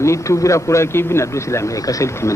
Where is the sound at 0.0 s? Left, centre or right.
Left.